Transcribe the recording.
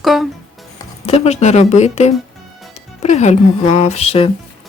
Це можна робити, пригальмувавши.